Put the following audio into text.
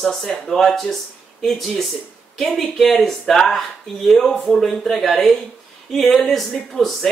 Sacerdotes e disse: Que me queres dar e eu vos entregarei? E eles lhe puseram.